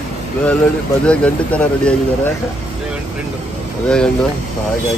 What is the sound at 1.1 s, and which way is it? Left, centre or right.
Speech, centre.